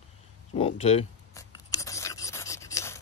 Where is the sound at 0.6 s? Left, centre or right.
Centre.